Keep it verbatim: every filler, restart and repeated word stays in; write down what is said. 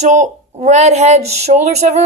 Red head shoulder seven.